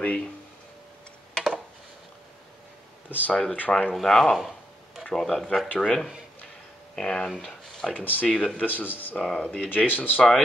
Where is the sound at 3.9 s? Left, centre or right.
Centre.